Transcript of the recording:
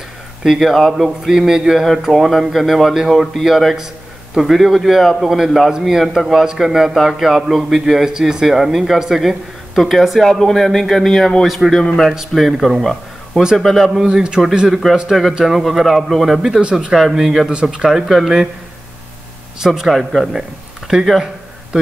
ठीक है, आप लोग फ्री में जो है ट्रॉन अर्न करने वाले हो, TRX। तो वीडियो को जो है आप लोगों ने लाजमी एंड तक वॉच करना है ताकि आप लोग भी जो है इस चीज़ से अर्निंग कर सकें। तो कैसे आप लोगों ने अर्निंग करनी है वो इस वीडियो में मैं एक्सप्लेन करूँगा। उससे पहले आप लोगों से एक छोटी सी रिक्वेस्ट है, अगर चैनल को अगर आप लोगों ने अभी तक सब्सक्राइब नहीं किया तो सब्सक्राइब कर लें, ठीक है। तो